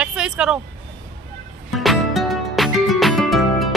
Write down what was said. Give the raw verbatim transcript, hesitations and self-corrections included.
Exercise करो।